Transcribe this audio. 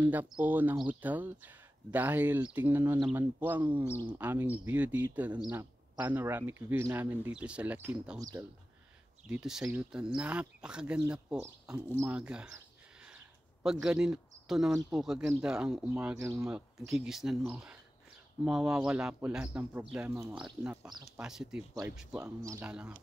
Ganda po ng hotel dahil tingnan mo naman po ang aming view dito, na panoramic view namin dito sa La Quinta Hotel. Dito sa Utah, napakaganda po ang umaga. Pag ganito naman po kaganda ang umagang magigisnan mo, mawawala po lahat ng problema mo at napaka-positive vibes po ang malalanghap.